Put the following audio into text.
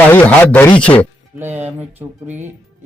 હાથ ધરી છે. એટલે એમની છોકરી.